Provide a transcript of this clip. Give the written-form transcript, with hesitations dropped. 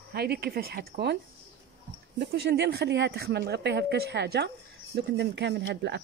هاي كيفاش حتكون. دوك واش ندير، نخليها تخمر، نغطيها بكاش حاجة. دوك ندم كامل هاد.